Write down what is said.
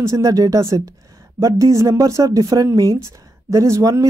In the data set, but these numbers are different means there is one.